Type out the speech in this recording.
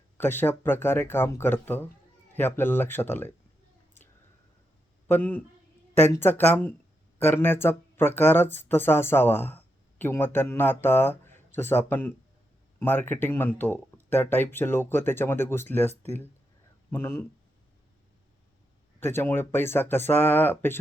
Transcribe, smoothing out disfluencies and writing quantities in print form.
कशा प्रकारे काम करतं हे आपल्याला लक्षात आलं आहे. पण त्यांचा काम करण्याचा प्रकारच तसा असावा किंवा त्यांना आता जसं आपण मार्केटिंग म्हणतो त्या टाईपचे लोक त्याच्यामध्ये घुसले असतील, म्हणून त्याच्यामुळे पैसा कसा पेशंट.